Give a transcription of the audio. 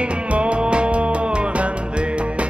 More than this.